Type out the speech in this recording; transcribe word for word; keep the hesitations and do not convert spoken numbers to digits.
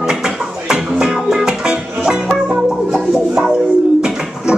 (no speech)